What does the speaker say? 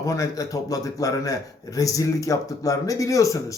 Abone topladıklarını, rezillik yaptıklarını biliyorsunuz.